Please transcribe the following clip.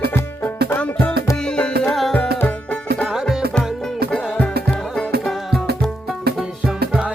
আঞ্চল দিয়া তারে বান্ধা রাখা। বিষম।